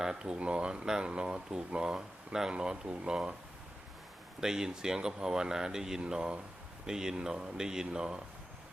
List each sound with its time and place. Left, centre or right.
0.0 s speech: centre
0.3 s speech: right
4.4 s speech: centre